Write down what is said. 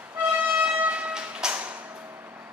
(no speech)